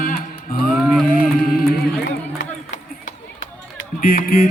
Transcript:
আমি ডেকে।